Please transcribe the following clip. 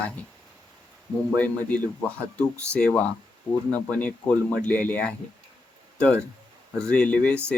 आहे. मुंबईमधील वाहतूक सेवा पूर्णपणे कोलमडलेली आहे. तर रेल्वे.